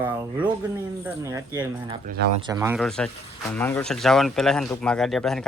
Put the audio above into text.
વ્લોગની અંદર ને અત્યારે મેં આપણે જવાનું છે માંગરોળ સાઈડ. પણ માંગરોળ સાઈડ જવાનું પહેલાં છે ને ટૂંકમાં ગાડી આપણે છે ને.